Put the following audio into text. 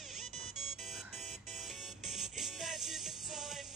Imagine the time.